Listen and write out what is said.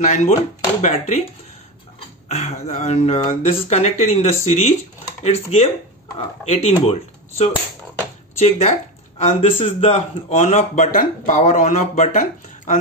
9 volt, two battery, and this is connected in the series. It's gave 18 volt. So check that. And this is the on off button, power on off button. And